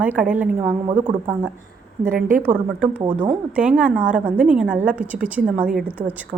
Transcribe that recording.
மாதிரி கடையில் நீங்கள் வாங்கும்போது கொடுப்பாங்க. இந்த ரெண்டே பொருள் மட்டும் போதும். தேங்காய் நாரை வந்து நீங்கள் நல்லா பிச்சு பிச்சு இந்த மாதிரி எடுத்து வச்சுக்கோங்க.